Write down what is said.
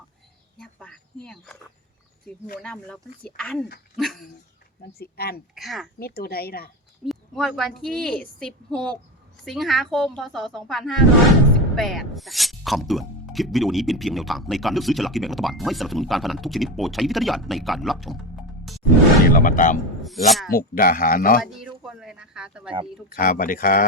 อย่าปากแห้ง สิฮู้นำแล้วมันสิอั้น มันสิอั้น ค่ะ มีตัวใดล่ะ งวดวันที่ 16 สิงหาคม พ.ศ. 2568 จ้ะ คำเตือน คลิปวิดีโอนี้เป็นเพียงแนวทางในการเลือกซื้อฉลากกินแบ่งรัฐบาล ไม่สนับสนุนการพนันทุกชนิด โปรดใช้วิจารณญาณในการรับชม วันนี้เรามาตามลับมุกดาหารเนาะ สวัสดีทุกคนเลยนะคะ สวัสดีทุก ครับ สวัสดีครับ